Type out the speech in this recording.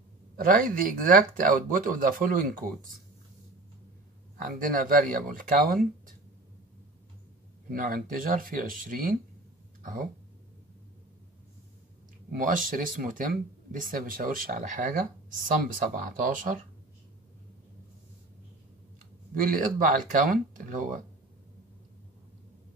Write the exact output of the following codes. عندنا variable count من نوع integer في 20 اهو، مؤشر اسمه temp لسه بيشاورش على حاجة، ال sum ب17. بيقول لي اطبع ال count اللي هو.